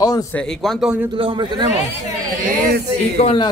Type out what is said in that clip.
11. ¿Y cuántos inútiles hombres tenemos? 13. Y con la